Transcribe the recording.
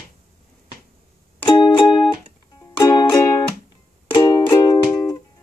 (no speech)